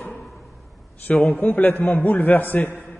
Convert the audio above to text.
Seront complètement bouleversés.